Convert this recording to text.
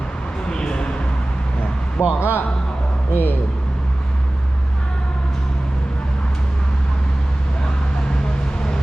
ไม่มีเลย เบอกก็ นี่